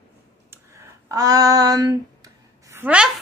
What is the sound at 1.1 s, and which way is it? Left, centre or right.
Female singing, centre.